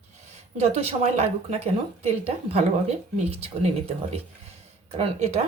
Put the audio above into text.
যত সময় লাগুক না কেন তেলটা ভালোভাবে মিক্সড করে নিতে হবে, কারণ এটা